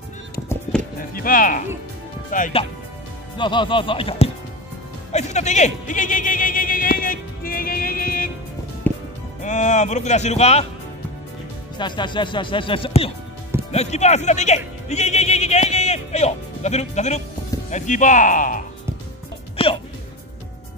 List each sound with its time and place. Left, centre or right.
0.5 s music: centre
1.1 s speech: left
3.3 s speech: left
9.4 s speech: left
11.8 s speech: centre; by 18.6 s left
19.5 s music: left